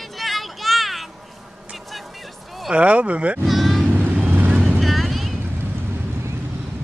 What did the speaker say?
He took me to school. אה, באמת?